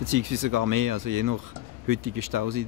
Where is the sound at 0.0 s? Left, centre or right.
Right.